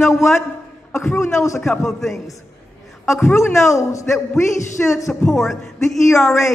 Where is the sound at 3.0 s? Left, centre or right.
Left.